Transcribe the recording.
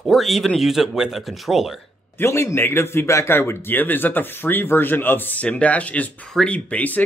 Or even use it with a controller. The only negative feedback I would give is that the free version of SimDash is pretty basic.